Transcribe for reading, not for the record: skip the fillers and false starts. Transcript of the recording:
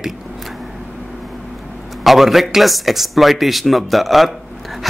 Our reckless exploitation of the earth